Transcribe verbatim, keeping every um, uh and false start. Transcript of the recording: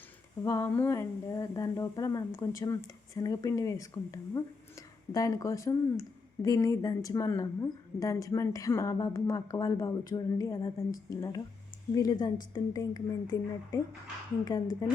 వాము అండ్ దాని లోపల మనం కొంచెం శనగపిండి వేసుకుంటాము. దానికోసం దీన్ని దంచమన్నాము. దంచమంటే మా బాబు, మా అక్క వాళ్ళ బాబు చూడండి ఎలా దంచుతున్నారో. వీళ్ళు దంచుతుంటే ఇంకా మేము తిన్నట్టే. ఇంకా అందుకని.